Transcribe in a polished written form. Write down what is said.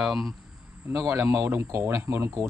Nó gọi là màu đồng cổ này, màu đồng cổ.